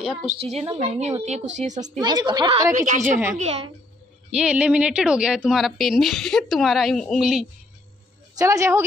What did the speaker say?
या कुछ चीज़ें ना महंगी होती है, कुछ चीज़ें सस्ती, हर तरह की चीज़ें हैं। ये लेमिनेटेड हो गया है तुम्हारा पेन में तुम्हारा उंगली चला जाए हो।